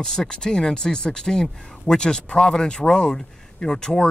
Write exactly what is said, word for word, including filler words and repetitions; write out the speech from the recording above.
sixteen, N C sixteen, which is Providence Road, you know, toward.